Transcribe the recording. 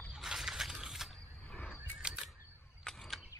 (no speech)